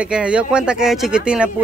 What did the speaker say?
Que se dio cuenta que ese chiquitín le puso.